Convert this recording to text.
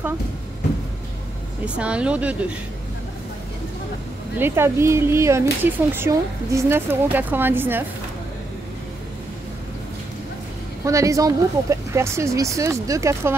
Et c'est un lot de deux. L'établi lit multifonction, 19,99 €. On a les embouts pour perceuse visseuse, 2,99